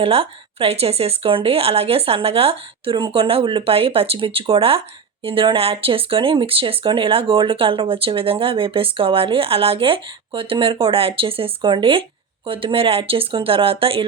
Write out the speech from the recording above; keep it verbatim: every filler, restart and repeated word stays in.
ఇలా ఫ్రై చేసేసుకోండి. అలాగే సన్నగా తురుముకున్న ఉల్లిపాయ, పచ్చిమిర్చి కూడా ఇందులోనే యాడ్ చేసుకొని మిక్స్ చేసుకొని ఇలా గోల్డ్ కలర్ వచ్చే విధంగా వేపేసుకోవాలి. అలాగే కొత్తిమీర కూడా యాడ్ చేసేసుకోండి. కొత్తిమీర యాడ్ చేసుకున్న తర్వాత.